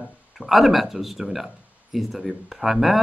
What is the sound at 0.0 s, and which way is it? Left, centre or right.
Speech, centre.